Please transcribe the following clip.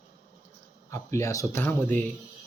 आपल्या स्वतःमध्ये.